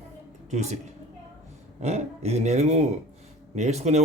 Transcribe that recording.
చూసి. ఇది నేను నేర్చుకునే.